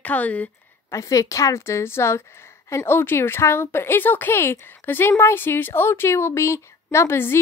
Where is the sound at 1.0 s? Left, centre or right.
Left.